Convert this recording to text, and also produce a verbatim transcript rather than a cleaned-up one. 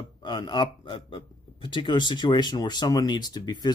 an op, a, a particular situation where someone needs to be physically.